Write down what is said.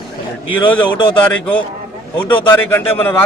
ఈ రోజు 1వ తారీఖు. 1వ తారీఖు అంటే మన